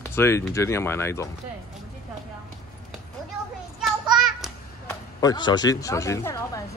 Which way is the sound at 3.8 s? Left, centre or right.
Centre.